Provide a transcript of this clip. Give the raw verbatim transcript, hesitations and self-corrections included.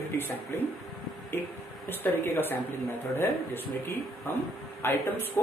Sampling एक इस तरीके का सैंपलिंग मेथड है जिसमें कि हम आइटम्स को।